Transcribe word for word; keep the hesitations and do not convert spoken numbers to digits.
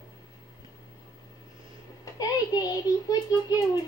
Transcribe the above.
Hey, Daddy, what you doing?